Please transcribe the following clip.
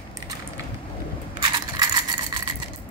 (no speech)